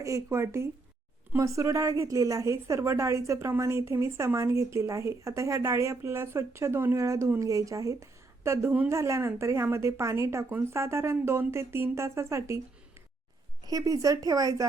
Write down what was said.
एक वाटी मसूर डाळ घेतलेला आहे. सर्व डाळीचं प्रमाण इथे मी समान घेतलेलं आहे. आता ह्या डाळी आपल्याला स्वच्छ 2 वेळा धुवून घ्यायच्या आहेत. तर धुवून झाल्यानंतर ह्यामध्ये पाणी टाकून साधारण 2 ते 3 तासासाठी हे भिजत ठेवायचं.